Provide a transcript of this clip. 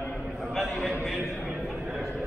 Ɣani.